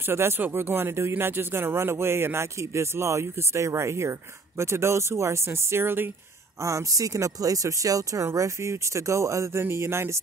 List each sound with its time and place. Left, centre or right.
0.1 s speech: right
6.6 s speech: right